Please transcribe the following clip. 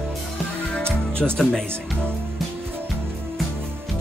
Just amazing.